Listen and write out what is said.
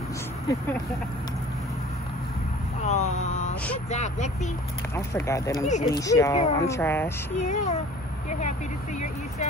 Aw, good job, Lexi. I forgot that I'm leash, y'all. I'm trash. Yeah, you're happy to see your Isha.